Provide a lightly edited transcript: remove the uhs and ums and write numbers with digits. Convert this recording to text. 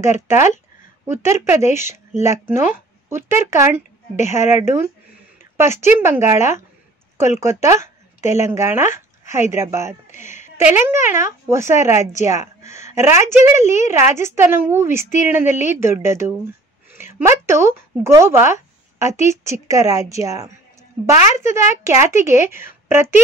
ಅಗರ್ತಾಲ್, ಉತ್ತರ ಪ್ರದೇಶ್ ಲಕ್ನೋ, ಉತ್ತರಾಖಂಡ್ ಡೆಹ್ರಾಡೂನ್, ಪಶ್ಚಿಮ ಬಂಗಾಳ ಕೋಲ್ಕತ್ತಾ, ತೆಲಂಗಾಣ ಹೈದರಾಬಾದ್. ತೆಲಂಗಾಣ ಹೊಸ ರಾಜ್ಯ. ರಾಜ್ಯಗಳಲ್ಲಿ ರಾಜಸ್ಥಾನವು ವಿಸ್ತೀರ್ಣದಲ್ಲಿ ದೊಡ್ಡದು ಮತ್ತು ಗೋವಾ ಅತಿ ಚಿಕ್ಕ ರಾಜ್ಯ. ಭಾರತದ ಖ್ಯಾತಿಗೆ ಪ್ರತಿ.